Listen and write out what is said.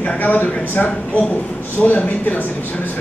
Encargaba de organizar, ojo, solamente las elecciones.